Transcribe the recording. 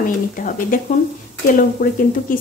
নামিয়ে নিতে হবে। দেখুন তেলের উপরে কিন্তু কি।